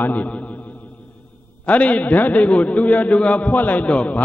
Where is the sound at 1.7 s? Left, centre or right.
Left.